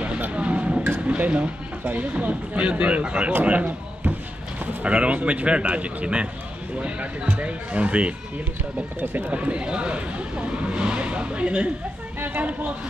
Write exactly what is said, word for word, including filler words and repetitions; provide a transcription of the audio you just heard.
Não tem não. Isso aí. Meu Deus. Olha, olha, olha. Agora vamos comer de verdade aqui, né? Vamos ver. Boca só feita pra comer. É, a Carla falou que